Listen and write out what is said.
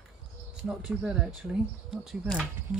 It's not too bad actually, not too bad.